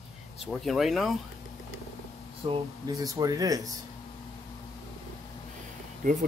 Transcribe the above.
It's working right now. So this is what it is. Don't forget.